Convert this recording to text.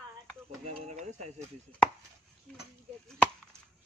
ପତଳା ପତଳା କରିଦେ, size size piece.